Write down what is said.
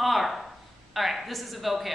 R. All right, this is a vocab.